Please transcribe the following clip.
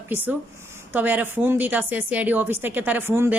কিছু। তবে এরা ফোন দিতাছে, সিআইডি অফিস থেকে তারা ফোন।